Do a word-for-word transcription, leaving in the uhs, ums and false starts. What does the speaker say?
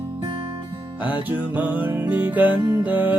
아주 멀리 간다.